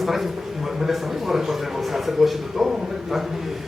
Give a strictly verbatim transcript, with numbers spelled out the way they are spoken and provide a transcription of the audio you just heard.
Насправді ми, ми не самі в горах познайомилися, а це було ще до того, так?